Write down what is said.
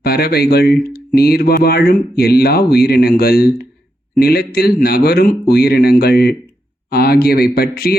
பறவைகள், நீர்வாழும் எல்லா உயிரினங்கள், நிலத்தில் நகரும் உயிரினங்கள் ஆகியவை பற்றிய.